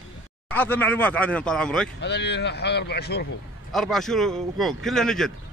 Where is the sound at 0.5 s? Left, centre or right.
Centre.